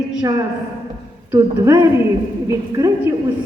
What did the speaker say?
Час. Тут двері відкриті усім.